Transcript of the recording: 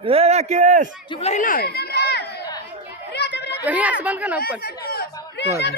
रे राकेश। चुप रही ना, यहीं से बंद करना ऊपर से।